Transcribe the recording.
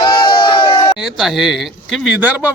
येत आहे की विदर्भ.